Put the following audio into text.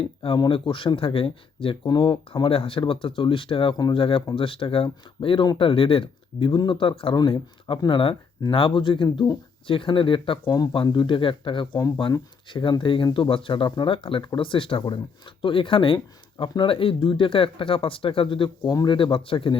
মনে কোশ্চেন থাকে যে কোনো খামারে হাঁসের বাচ্চা 40 টাকা, কোনো জায়গায় 50 টাকা বা এরকম একটা রেটের বিভিন্নতার কারণে আপনারা না বুঝে কিন্তু যেখানে রেটটা কম পান, 2 টাকা 1 টাকা কম পান, সেখান থেকে কিন্তু বাচ্চাটা আপনারা কালেক্ট করার চেষ্টা করেন। তো এখানে আপনারা এই 2 টাকা 1 টাকা 5 টাকা যদি কম রেটে বাচ্চা কেনেন।